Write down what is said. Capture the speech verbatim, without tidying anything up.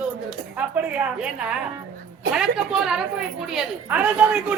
அப்படியா? ஏன்னா வழக்கம் போல் அரசவை கூடியது. அரசவை.